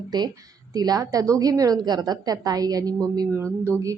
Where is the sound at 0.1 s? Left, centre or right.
Centre.